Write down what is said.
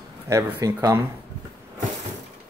Everything come.